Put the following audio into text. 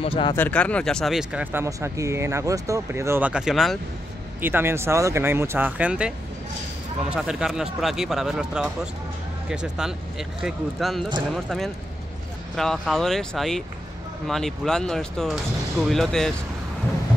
Vamos a acercarnos, ya sabéis que ahora estamos aquí en agosto, periodo vacacional, y también sábado, que no hay mucha gente. Vamos a acercarnos por aquí para ver los trabajos que se están ejecutando. Tenemos también trabajadores ahí manipulando estos cubilotes.